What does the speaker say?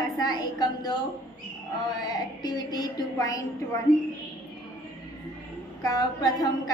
ભાષા એકમ 2, એક્ટિવિટી 2.1 का प्रथम।